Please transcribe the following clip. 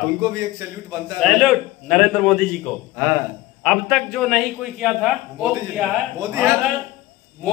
उनको भी एक सैल्यूट बनता है। सैल्यूट नरेंद्र मोदी जी को। हाँ। अब तक जो नहीं कोई किया था वो किया है। मोदी है।